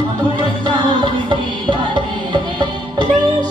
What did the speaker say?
हम रचना उसकी गाते हैं।